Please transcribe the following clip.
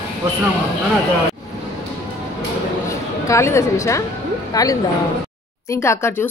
వస్తున్నాము. కాలిందా శిరీష? కాలిందా? ఇంకా అక్కడ.